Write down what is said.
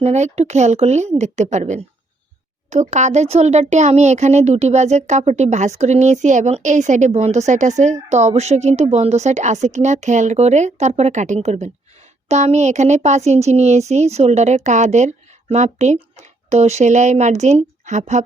আপনারা একটু খেয়াল করলে দেখতে পারবেন। তো কাঁধের শোল্ডারটি আমি এখানে দুটি বাজে কাপড়টি ভাঁজ করে নিয়েছি এবং এই সাইডে বন্ধ সাইড আছে, তো অবশ্যই কিন্তু বন্ধ সাইড আছে কিনা খেয়াল করে তারপরে কাটিং করবেন। তো আমি এখানে 5 ইঞ্চি নিয়েছি শোল্ডারের কাঁধের মাপটি। তো সেলাই margin half half.